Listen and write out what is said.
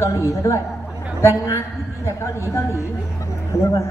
กาหลีซะด้วย แต่งงานพิธีแบบเกาหลีเกาหลี เขาเรียกว่า